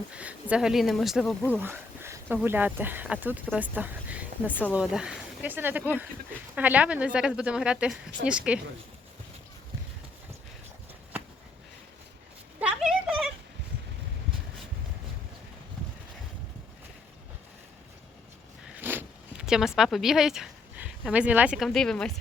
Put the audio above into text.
Взагалі неможливо було гуляти, а тут просто насолода. Прийшли на таку галявину і зараз будемо грати в сніжки. Тьома з папою бігають, а ми з Міласиком дивимось.